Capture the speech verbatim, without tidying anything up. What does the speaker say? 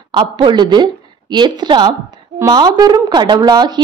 அப்பொழுது எஸ்றா, மாபெரும் கடவுளாகிய